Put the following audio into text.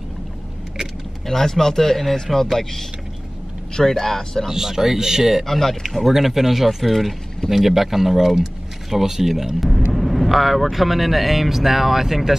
And I smelled it, and it smelled like straight ass. And I'm not straight shit. I'm not. We're going to finish our food and then get back on the road. So we'll see you then. All right, we're coming into Ames now. I think this